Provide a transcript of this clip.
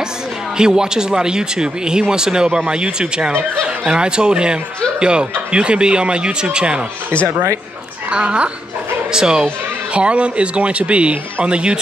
He watches a lot of YouTube and he wants to know about my YouTube channel. And I told him, yo, you can be on my YouTube channel. Is that right? Uh-huh. So Harlem is going to be on the YouTube.